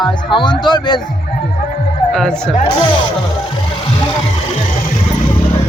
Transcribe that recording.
আর সামন্তর বেশ। আচ্ছা।